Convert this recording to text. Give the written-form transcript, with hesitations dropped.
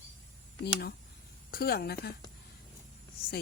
นี่เนาะ เครื่องนะคะ ใส่